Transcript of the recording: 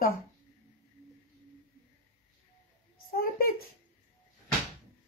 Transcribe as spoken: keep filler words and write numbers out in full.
Ça répète.